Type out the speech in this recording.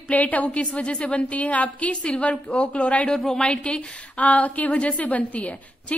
Plate है वो किस वजह से बनती है? आपकी सिल्वर क्लोराइड और ब्रोमाइड के वजह से बनती है, ठीक।